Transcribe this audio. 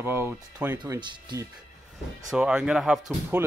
About 22-inch deep. So I'm gonna have to pull.